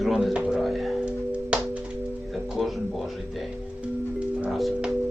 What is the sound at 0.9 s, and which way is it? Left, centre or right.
Music, centre.